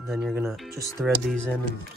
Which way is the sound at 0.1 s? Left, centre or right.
Centre.